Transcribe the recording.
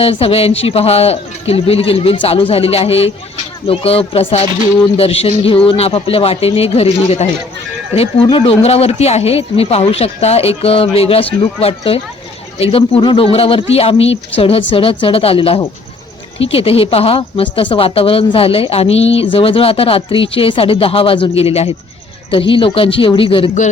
सगळ्यांची पहा किलबिल किलबिल चालू झालेली आहे. लोक प्रसाद घेऊन, दर्शन घेऊन आपापल्या वाटेने घरी निघत आहेत. तर हे पूर्ण डोंगरावरती आहे, तुम्ही पाहू शकता, एक वेगळाच लुक वाटतोय. एकदम पूर्ण डोंगरावरती आम्ही चढत चढत चढत आलेलो आहोत. ठीक आहे, तर हे पहा, मस्त असं वातावरण झालंय आणि जवळजवळ आता रात्रीचे 10:30 वाजून गेलेले आहेत. तर ही लोकांची एवढी गर्दी.